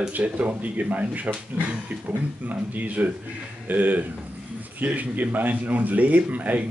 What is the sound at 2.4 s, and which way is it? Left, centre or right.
Speech, right.